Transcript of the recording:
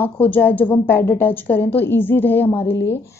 हो जाए, जब हम पैड अटैच करें तो इजी रहे हमारे लिए।